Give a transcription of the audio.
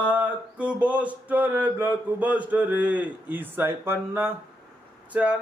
Black బస్టరే, black బస్టరే ఈ సైపన్న.